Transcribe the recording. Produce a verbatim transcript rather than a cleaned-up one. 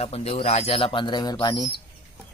आपण देऊ राजाला पंधरा एम एल पाणी.